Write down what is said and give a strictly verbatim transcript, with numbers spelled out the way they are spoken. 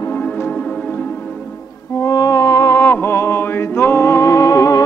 Ой, до.